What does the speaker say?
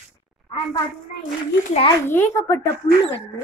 And பார்த்தீங்கன்னா எங்கள் வீட்டில் ஏகப்பட்ட புல் வருது.